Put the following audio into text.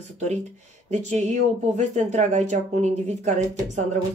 Căsătorit. Deci e o poveste întreagă aici cu un individ care s-a îndrăgostit.